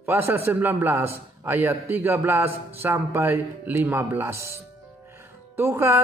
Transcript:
Pasal 19 ayat 13 sampai 15. Tuhan.